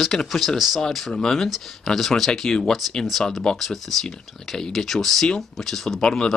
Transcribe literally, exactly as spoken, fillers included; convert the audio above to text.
Just gonna push that aside for a moment, and I just wanna take you what's inside the box with this unit. Okay, you get your seal, which is for the bottom of the